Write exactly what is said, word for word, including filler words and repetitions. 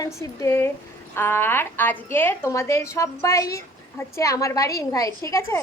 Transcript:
Friendship day, আর আজকে তোমাদের সবাই হচ্ছে আমার বাড়ি ইনভাইট, ঠিক আছে?